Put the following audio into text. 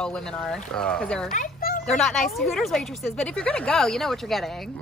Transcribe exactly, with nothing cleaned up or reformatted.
Women are, because they're they're not nice to Hooters waitresses. But if you're gonna go, you know what you're getting.